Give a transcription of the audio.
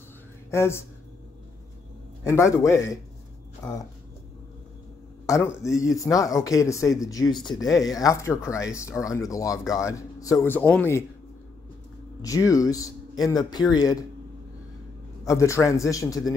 And by the way, it's not okay to say the Jews today, after Christ, are under the law of God. So it was only Jews in the period of the transition to the